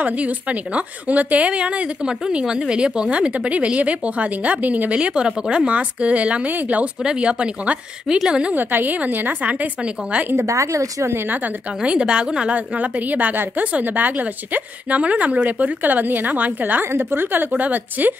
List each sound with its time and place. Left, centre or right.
0.0 s a woman's voice: right
7.0 s speech: centre
8.5 s a woman's voice: right
10.3 s speech: right
11.1 s a woman's voice: right
11.8 s speech: right
12.5 s a woman's voice: right
16.8 s a woman's voice: right
17.6 s a woman's voice: right